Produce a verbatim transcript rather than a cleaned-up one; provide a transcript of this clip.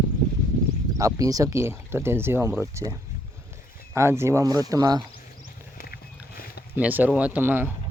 આપી શકીએ તો તે જીવામૃત છે. આ જીવામૃતમાં મેં શરૂઆતમાં.